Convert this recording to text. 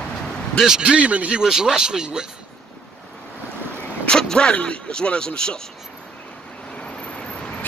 This demon he was wrestling with took Bradley as well as himself.